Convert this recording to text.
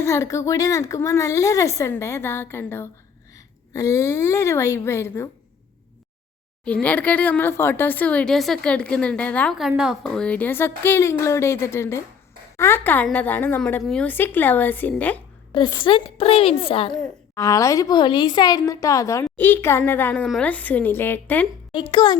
നടക്ക് കൂടി നടക്കുമ്പോൾ നല്ല രസമുണ്ട്. അതാ കണ്ടോ, നല്ലൊരു വൈബായിരുന്നു. പിന്നെ ഇടയ്ക്കിടയ്ക്ക് നമ്മൾ ഫോട്ടോസ് വീഡിയോസൊക്കെ എടുക്കുന്നുണ്ട്. അതാ കണ്ടോ, വീഡിയോസൊക്കെ ഇതിൽ ഇൻക്ലൂഡ് ചെയ്തിട്ടുണ്ട്. ആ കാണുന്നതാണ് നമ്മുടെ മ്യൂസിക് ലവേഴ്സിന്റെ പ്രസിഡന്റ് പ്രവീൺ സാർ. ആളൊരു പോലീസായിരുന്നു കേട്ടോ. അതുകൊണ്ട് ഈ കാണുന്നതാണ് നമ്മളെ സുനിലേട്ടൻ. കേക്ക്.